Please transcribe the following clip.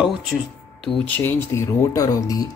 How to change the rotor of the